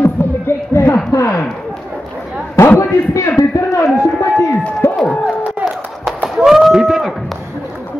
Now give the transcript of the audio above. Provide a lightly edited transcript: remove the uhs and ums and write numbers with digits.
Ха-ха. Аплодисменты, Тернопіль, Шахматист. Итак.